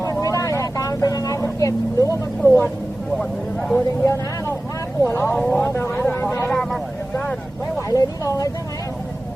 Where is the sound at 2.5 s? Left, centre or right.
Left.